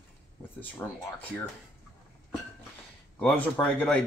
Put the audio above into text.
With this Rimlock here. Gloves are probably a good idea.